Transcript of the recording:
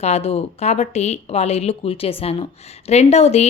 కాదు కాబట్టి వాళ్ళ ఇల్లు కూల్చేశాను. రెండవది,